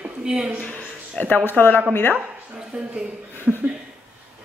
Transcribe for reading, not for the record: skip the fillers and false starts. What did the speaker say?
Bien. ¿Te ha gustado la comida? Bastante.